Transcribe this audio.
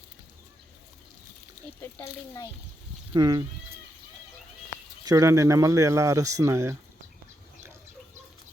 ఈ పిట్టలు తిన్నాయి. చూడండి నెమళ్ళు ఎలా అరుస్తున్నాయో.